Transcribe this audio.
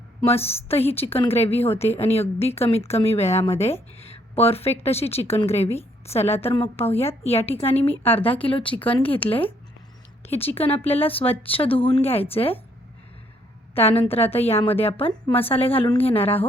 मस्त ही chicken gravy होते आणि अगदी कमीत कमी वेळामध्ये परफेक्ट अशी चिकन ग्रेव्ही. चला तर मग पाहूयात. या ठिकाणी मी अर्धा किलो चिकन घेतले. हे चिकन आपल्याला स्वच्छ धुवून घ्यायचे. त्यानंतर आता यामध्ये आपण मसाले घालून घेणार आहोत.